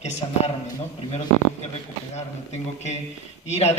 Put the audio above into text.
Que sanarme, ¿no? Primero tengo que recuperarme, tengo que ir.